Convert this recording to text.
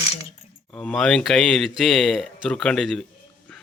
ಮಾವಿನಕಾಯಿ ಈ ರೀತಿ ತುರ್ಕೊಂಡಿದ್ದೀವಿ.